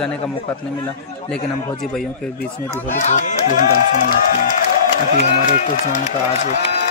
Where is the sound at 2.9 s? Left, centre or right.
Left.